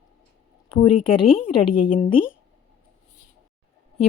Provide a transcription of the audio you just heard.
Puri curry ready అయ్యింది. ఈ